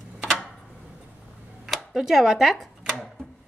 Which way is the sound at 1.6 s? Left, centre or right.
Centre.